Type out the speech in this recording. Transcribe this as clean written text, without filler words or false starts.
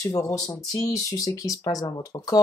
Sur vos ressentis, sur ce qui se passe dans votre corps.